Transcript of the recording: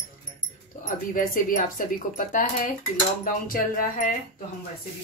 तो अभी वैसे भी आप सभी को पता है कि लॉकडाउन चल रहा है, तो हम वैसे भी।